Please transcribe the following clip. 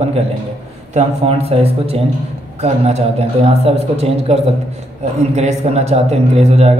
कर लेंगे। तो हम फॉन्ट साइज़ को चेंज करना चाहते हैं तो यहाँ से आप इसको चेंज कर सकते हैं, इंक्रीज करना चाहते हैं इंक्रीज हो जाएगा।